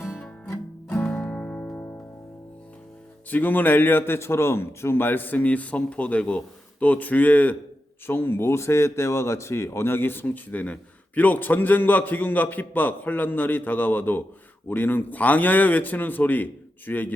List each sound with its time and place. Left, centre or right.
0.9 s music: left
1.6 s music: left
3.2 s speech: left
8.0 s speech: left